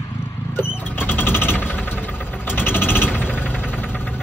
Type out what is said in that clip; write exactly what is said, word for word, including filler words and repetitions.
(no speech)